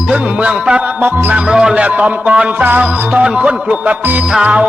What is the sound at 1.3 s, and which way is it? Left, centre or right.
Music, centre.